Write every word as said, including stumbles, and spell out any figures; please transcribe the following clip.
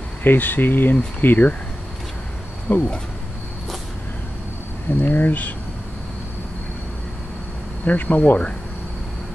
A C and heater. Oh, and there's there's my water.